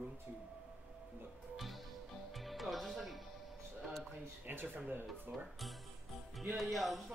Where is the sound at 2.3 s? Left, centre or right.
Centre.